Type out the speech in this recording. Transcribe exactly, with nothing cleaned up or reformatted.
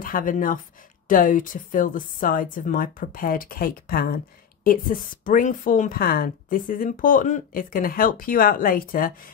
Have enough dough to fill the sides of my prepared cake pan. It's a springform pan. This is important. It's gonna help you out later.